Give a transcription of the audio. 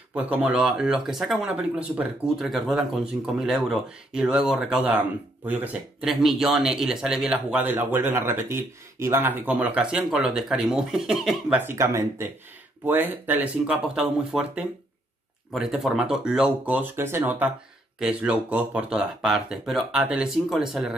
Pues como los que sacan una película súper cutre que ruedan con 5.000 euros y luego recaudan, pues yo qué sé, 3 millones y le sale bien la jugada y la vuelven a repetir y van así, como los que hacían con los de Scary Movie, básicamente. Pues Telecinco ha apostado muy fuerte por este formato low cost, que se nota que es low cost por todas partes, pero a Telecinco le sale.